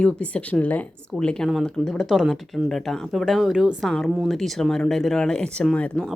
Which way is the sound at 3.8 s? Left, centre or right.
Centre.